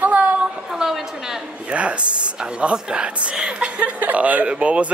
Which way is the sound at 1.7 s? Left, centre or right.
Right.